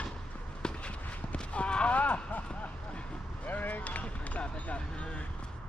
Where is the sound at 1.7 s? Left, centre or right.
Left.